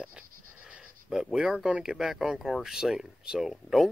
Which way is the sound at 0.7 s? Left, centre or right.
Centre.